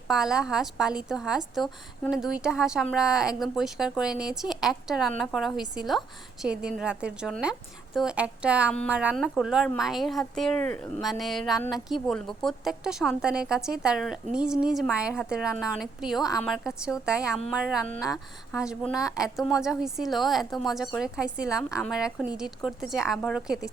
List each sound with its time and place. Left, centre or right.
0.1 s a woman's voice: centre